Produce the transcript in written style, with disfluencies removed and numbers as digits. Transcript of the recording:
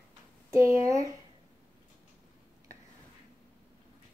There.